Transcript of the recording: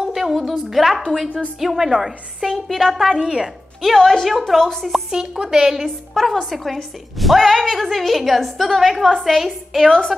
Conteúdos gratuitos e o melhor, sem pirataria. E hoje eu trouxe 5 deles para você conhecer. Oi, oi, amigos e amigas, tudo bem com vocês? Eu sou